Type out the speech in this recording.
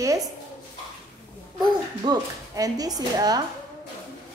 Is book. Book. And this is a